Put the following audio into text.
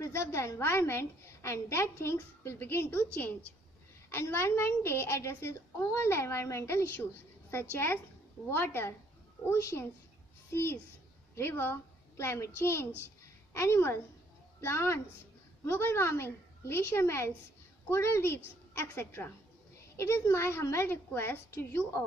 Preserve the environment and that things will begin to change. Environment Day addresses all the environmental issues such as water, oceans, seas, river, climate change, animal, plants, global warming, glacier melts, coral reefs, etc. It is my humble request to you all.